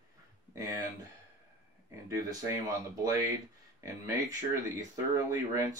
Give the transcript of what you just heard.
And do the same on the blade, and make sure that you thoroughly rinse.